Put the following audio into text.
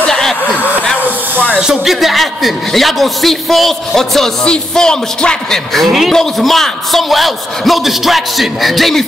The acting. That was fire. So get the acting. And y'all gonna see falls until C4, I'ma strap him. Blow his mind somewhere else. No distraction. Jamie.